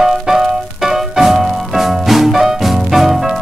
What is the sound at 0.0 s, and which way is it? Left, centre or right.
Music, centre.